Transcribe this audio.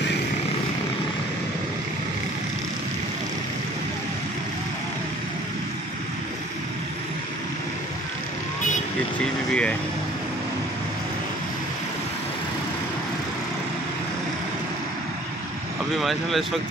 ये चील भी है। अभी माशाअल्लाह इस वक्त।